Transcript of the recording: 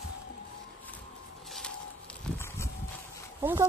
Không có.